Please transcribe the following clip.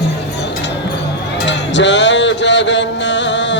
Jai Jagannath.